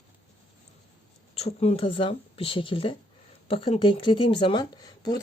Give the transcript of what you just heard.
Çok muntazam bir şekilde. Bakın denklediğim zaman burada.